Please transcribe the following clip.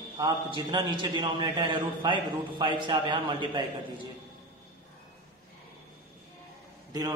आप जितना नीचे डिनोमिनेटर है √5, √5 से आप यहाँ मल्टीप्लाई कर दीजिए।